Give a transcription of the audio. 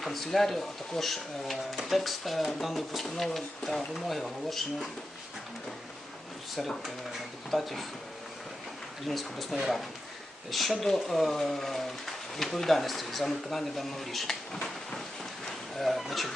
Канцелярію, а також текст даної постанови та вимоги оголошені серед депутатів Рівненської обласної ради. Щодо відповідальності за невиконання даного рішення. Значить,